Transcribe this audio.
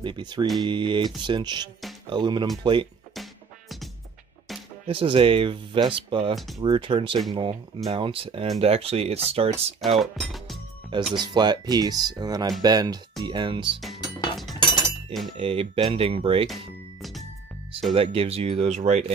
Maybe 3/8 inch aluminum plate. This is a Vespa rear turn signal mount, and actually it starts out as this flat piece, and then I bend the ends in a bending brake, so that gives you those right